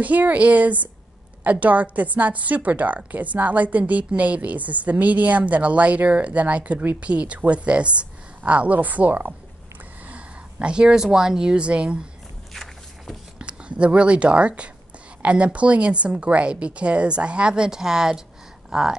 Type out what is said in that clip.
Here is a dark that's not super dark. It's not like the deep navies. It's the medium, then a lighter, then I could repeat with this little floral. Now here's one using the really dark and then pulling in some gray because I haven't had